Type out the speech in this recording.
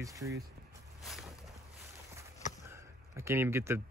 These trees. I can't even get the